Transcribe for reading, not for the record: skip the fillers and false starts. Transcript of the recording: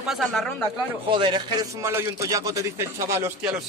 Pasar la ronda, claro. Joder, es que eres un malo y un toyaco, te dice el chaval, hostia, lo